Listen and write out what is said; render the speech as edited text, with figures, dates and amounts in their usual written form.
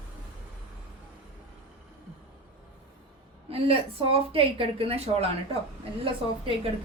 നല്ല സോഫ്റ്റ് ആയി കിടക്കുന്ന ഷോളാണ് കേട്ടോ. നല്ല സോഫ്റ്റ് ആയി കിടക്കുന്ന.